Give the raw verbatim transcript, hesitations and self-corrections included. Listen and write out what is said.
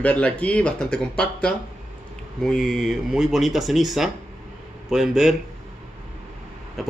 Verla aquí, bastante compacta, muy, muy bonita ceniza. Pueden ver. La